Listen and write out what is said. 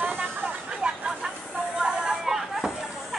น้ำตกเปียกหมดทั้งตัวเลยอะ